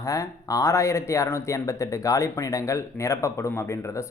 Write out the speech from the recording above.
6688 காலி பணியிடங்கள் நிரப்பப்படும் அப்படின்றத.